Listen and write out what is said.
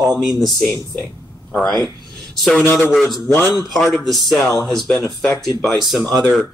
All mean the same thing, all right? So in other words, one part of the cell has been affected by some other